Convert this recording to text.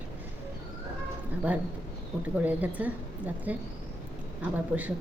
আবার পটি করে রেখেছে রাত্রে, আবার পরিষ্কার।